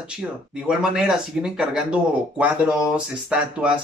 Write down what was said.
Chido. De igual manera, si vienen cargando cuadros, estatuas,